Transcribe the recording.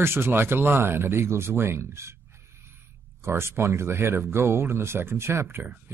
First was like a lion, had eagle's wings, corresponding to the head of gold in the second chapter.